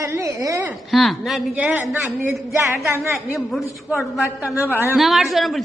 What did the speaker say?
ಅಲ್ಲಿ ನನಗೆ ನನ್ನ ಜಾಗನ ನೀವು ಬಿಡಿಸ್ಕೊಡ್ಬೇಕನ್ನವ. ನಾ ಮಾಡ್ಸೋಣ ಬಿಡಿ.